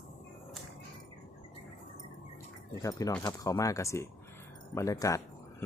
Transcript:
นี่ครับพี่น้องครับเขามากกะสิ บรรยากาศ